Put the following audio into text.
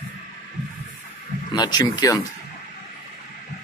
На Чимкент.